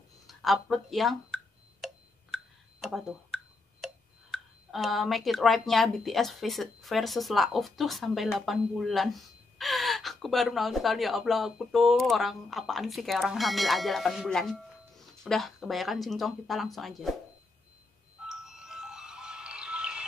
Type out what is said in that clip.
Upload yang apa tuh? Make It Right-nya BTS versus Lauv tuh sampai 8 bulan. Aku baru nonton, ya Allah, aku tuh orang apaan sih, kayak orang hamil aja 8 bulan. Udah kebanyakan cincong, kita langsung aja.